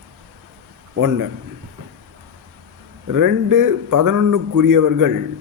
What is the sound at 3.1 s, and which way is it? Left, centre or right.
A man's voice, right.